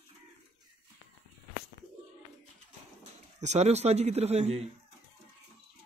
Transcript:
ये सारे उस्ताद जी की तरफ है जी।